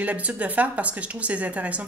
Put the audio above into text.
L'habitude de faire parce que je trouve ces interactions.